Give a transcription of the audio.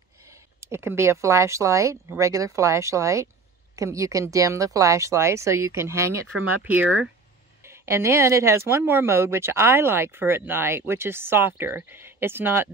It can be a flashlight, regular flashlight. You can dim the flashlight so you can hang it from up here. And then it has one more mode, which I like for at night, which is softer. It's not